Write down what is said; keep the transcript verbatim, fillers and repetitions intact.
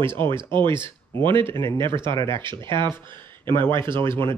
Always, always, always wanted, and I never thought I'd actually have. And my wife has always wanted.